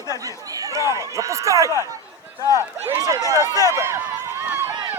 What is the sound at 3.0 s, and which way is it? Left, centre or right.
Speech, right.